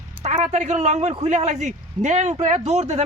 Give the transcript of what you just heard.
তাড়াতাড়ি করে long pant খুলে হালাইছি, ন্যাং টয়া দৌড় দে।